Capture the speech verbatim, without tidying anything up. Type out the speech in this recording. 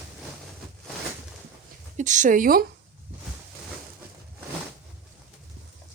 Підшию.